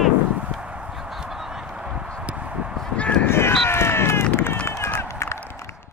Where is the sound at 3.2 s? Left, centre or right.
Left.